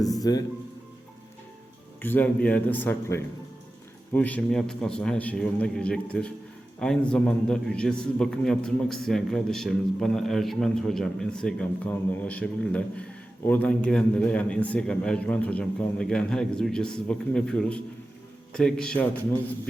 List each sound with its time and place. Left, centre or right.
0.2 s speech: centre
2.0 s a man's voice: centre